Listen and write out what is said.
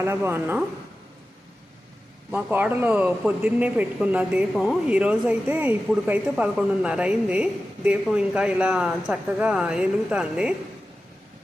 చాలా బాగున్నాం. మా కోడలు పొద్దున్నే పెట్టుకున్న దీపం ఈరోజు అయితే ఇప్పుడుకైతే 11:30 అయింది. దీపం ఇంకా ఇలా చక్కగా వెలుగుతుంది.